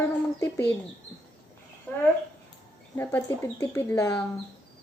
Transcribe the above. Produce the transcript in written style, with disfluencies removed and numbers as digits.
Marunong magtipid. Huh? Dapat tipid-tipid lang.